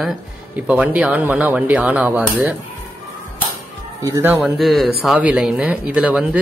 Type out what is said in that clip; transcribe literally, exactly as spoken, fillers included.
இப்போ வண்டி ஆன் பண்ணால் வண்டி ஆன் ஆகாது. இதுதான் வந்து சாவி லைனு. இதில் வந்து.